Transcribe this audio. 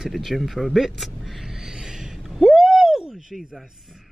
To the gym for a bit. Woo! Jesus.